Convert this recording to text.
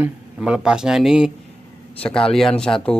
Melepasnya ini sekalian satu